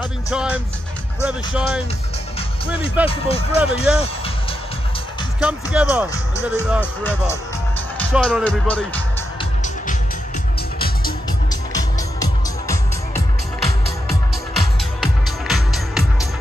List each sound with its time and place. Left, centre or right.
0.3 s speech: centre
3.1 s speech: centre
3.7 s speech: centre
5.4 s speech: centre
6.1 s speech: centre
9.4 s music: left
11.7 s music: centre